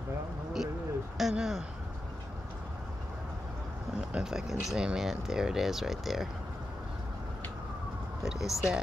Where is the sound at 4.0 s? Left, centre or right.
Centre.